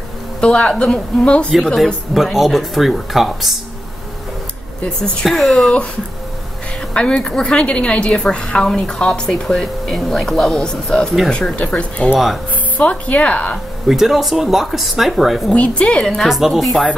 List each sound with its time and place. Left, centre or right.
0.4 s speech: centre
2.1 s speech: centre
4.8 s speech: centre
5.2 s speech: centre
6.9 s a woman's voice: centre
13.8 s speech: centre
15.5 s speech: centre
16.3 s speech: centre